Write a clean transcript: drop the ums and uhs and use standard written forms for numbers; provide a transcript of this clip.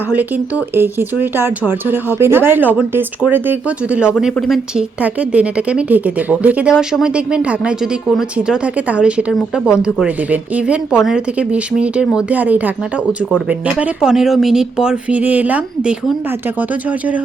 তাহলে কিন্তু এই খিচুড়িটা আর ঝরঝরে হবে না। এবারে লবণ টেস্ট করে দেখবো, যদি লবণের পরিমাণ ঠিক থাকে দেন এটাকে আমি ঢেকে দেবো। ঢেকে দেওয়ার সময় দেখবেন ঢাকনায় যদি কোনো ছিদ্র থাকে তাহলে সেটার মুখটা বন্ধ করে দিবেন। ইভেন 15 থেকে 20 মিনিটের মধ্যে আর এই ঢাকনাটা উঁচু করবেন না। এবারে 15 মিনিট পর ফিরে এলাম, দেখুন ভাতটা কত ঝরঝরে।